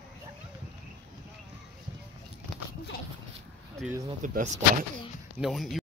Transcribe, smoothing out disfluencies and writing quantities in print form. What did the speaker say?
Okay. Dude, isn't that the best spot? Yeah. No one you.